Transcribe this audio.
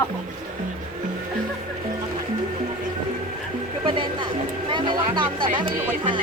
คือประเด็นอะแม่ไม่ต้องดำแต่แม่ไปอยู่บนหาด